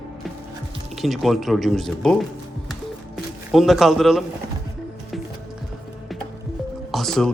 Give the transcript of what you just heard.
İkinci kontrolcümüz de bu. Bunu da kaldıralım. Asıl